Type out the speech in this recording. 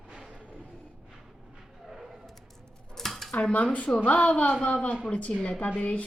আর মানুষও বাহ বাহ বাহ বাহ করে চিল্লায় তাদের এই।